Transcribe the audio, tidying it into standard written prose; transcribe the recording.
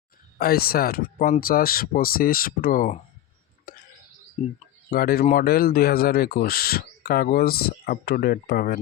আইসার 5025 প্রো, গাড়ির মডেল 2021, কাগজ up to date পাবেন।